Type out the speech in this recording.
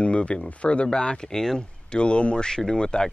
Move even further back and do a little more shooting with that